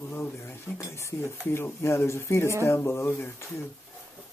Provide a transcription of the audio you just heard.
Below there. I think I see a fetal. Yeah, there's a fetus down below there too.